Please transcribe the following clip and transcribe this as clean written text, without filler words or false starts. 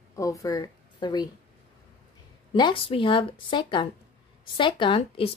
over 3. Next, we have secant. Secant is